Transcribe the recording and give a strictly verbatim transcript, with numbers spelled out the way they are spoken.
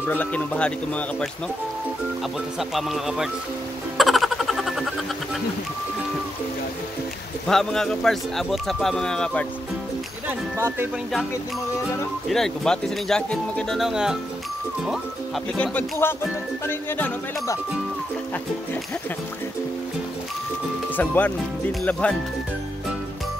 Sobrang laki ng baha dito mga kaparts, no? Abot sa sapa mga kaparts. Baha mga kaparts, abot sa pa mga kaparts. Idan, bate pa rin jacket ni mo kaya ano? Idan, kubate sa ning jacket mo kaya no nga. Oh, happy Gikan pagkuha ko pa rin kaya no, paila ba? Isang buwan hindi nilabhan.